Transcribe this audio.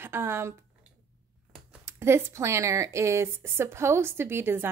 This planner is supposed to be designed.